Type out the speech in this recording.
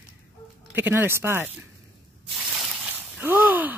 Pick another spot. Oh!